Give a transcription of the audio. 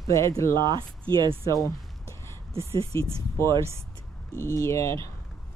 Bed last year, so this is its first year.